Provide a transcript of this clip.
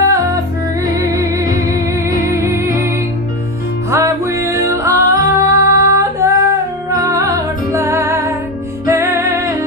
Free. I will honor our flag and